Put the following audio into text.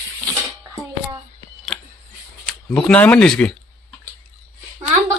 खायला. भूक नाही म्हणलीस की? आंबा.